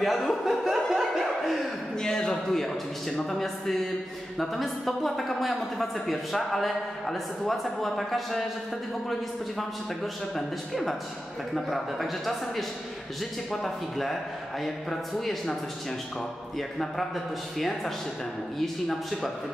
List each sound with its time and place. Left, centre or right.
0.0 s chuckle: centre
2.0 s a sound: centre
3.3 s a woman's voice: centre
10.3 s a woman's voice: centre
17.6 s a woman's voice: centre